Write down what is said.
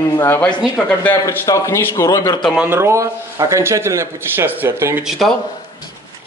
Возникла, когда я прочитал книжку Роберта Монро «Окончательное путешествие». Кто-нибудь читал?